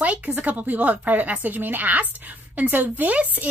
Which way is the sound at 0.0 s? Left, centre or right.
Right.